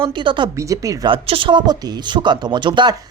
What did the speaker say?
মন্ত্রী তথা বিজেপির রাজ্য সভাপতি সুকান্ত মজুমদার।